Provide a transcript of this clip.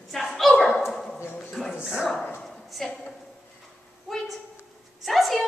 Sass, over. Good girl. Sit. Wait. Sass heel.